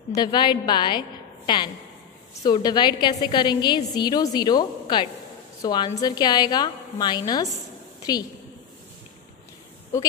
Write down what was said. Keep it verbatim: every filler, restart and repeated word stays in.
Divide by ten. So divide कैसे करेंगे? Zero zero cut. So answer क्या आएगा? Minus three. Okay.